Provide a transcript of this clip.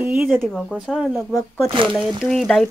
जति भएको छ, लगभग कति होला यो 2-2.5।